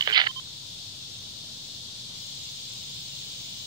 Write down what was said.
(no speech)